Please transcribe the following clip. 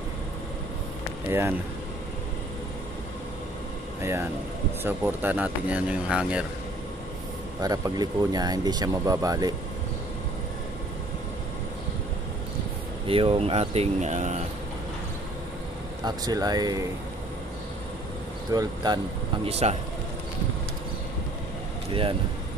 Ayan. Ayan. Suporta natin yan yung hanger para pagliko niya hindi siya mababali. Yung ating axle ay 12 ton ang isa. Ayan.